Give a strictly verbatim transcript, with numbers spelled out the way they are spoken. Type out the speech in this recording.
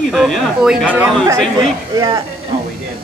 Then, yeah. Got it all in the same week. Yeah. Oh, we did.